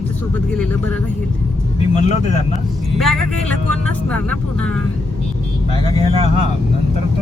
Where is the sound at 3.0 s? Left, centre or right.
Centre.